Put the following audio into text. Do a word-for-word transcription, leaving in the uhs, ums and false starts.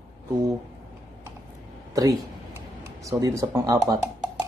two, three. So dito sa pang-apat,